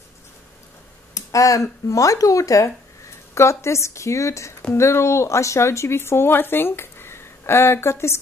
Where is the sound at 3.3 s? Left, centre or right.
Left.